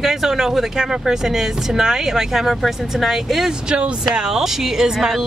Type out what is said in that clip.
You guys don't know who the camera person is tonight. My camera person tonight is Joselle. She is my